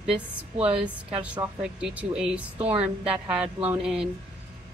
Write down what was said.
This was catastrophic due to a storm that had blown in.